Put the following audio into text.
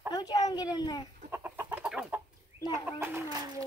Let me try and get in there. Go. No.